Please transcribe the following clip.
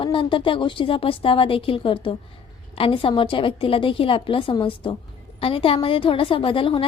पण नंतर त्या गोष्टीचा पछतावा देखील करतो आणि समोरच्या व्यक्तीला देखील आपलं समजतो आणि त्यामध्ये थोडासा बदल होण्यास.